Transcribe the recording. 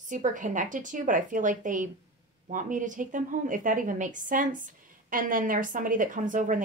super connected to, but I feel like they want me to take them home, if that even makes sense. And then there's somebody that comes over and